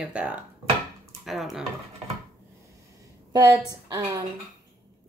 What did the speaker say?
Of that. I don't know. But,